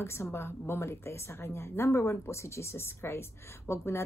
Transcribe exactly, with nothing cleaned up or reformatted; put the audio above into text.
Magsamba, bumalik tayo sa Kanya. Number one po si Jesus Christ. Huwag po natin